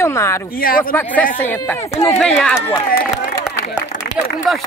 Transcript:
Milionário, outro paga 60 e não vem água. Eu com dois.